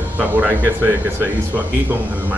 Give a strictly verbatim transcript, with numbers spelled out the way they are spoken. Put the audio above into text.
Está por ahí que se, que se hizo aquí con el